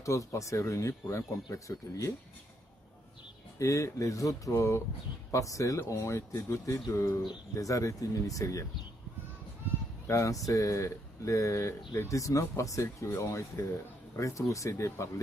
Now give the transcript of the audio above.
14 parcelles réunies pour un complexe hôtelier et les autres parcelles ont été dotées des arrêtés ministériels. Dans les 19 parcelles qui ont été rétrocédées par